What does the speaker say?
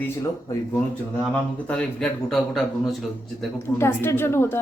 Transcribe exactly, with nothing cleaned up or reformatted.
দিয়েছিল ওই ব্রণর জন্য। আমার মুখে তাহলে বিরাট গোটা গোটা ব্রণ ছিল, যে দেখো পুরোনো ডাস্টের জন্য হতো।